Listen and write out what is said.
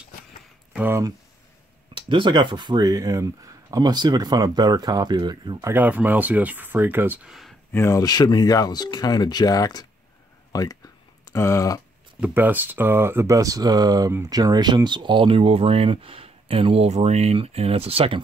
This I got for free, and I'm going to see if I can find a better copy of it. I got it from my LCS for free because, you know, the shipment he got was kind of jacked. Like, the best generations, all new Wolverine and Wolverine, and that's the second.